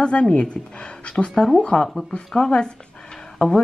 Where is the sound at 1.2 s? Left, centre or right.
Centre.